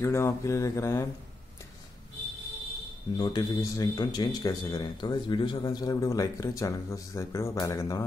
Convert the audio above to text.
Video हम आपके लिए लेकर आए हैं notification ringtone change कैसे करें। तो इस वीडियो से पहले वीडियो को लाइक करें, चैनल को सब्सक्राइब करें और बेल आइकन दबाना।